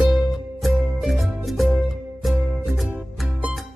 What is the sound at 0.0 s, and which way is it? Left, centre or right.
Music, centre.